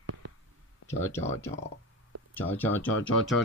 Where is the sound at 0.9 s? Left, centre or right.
Centre.